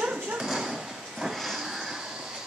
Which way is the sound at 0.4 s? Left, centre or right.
Centre.